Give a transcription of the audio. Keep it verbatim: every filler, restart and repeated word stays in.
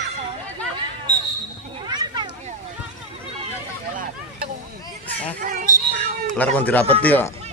Ler pun dirapeti kok.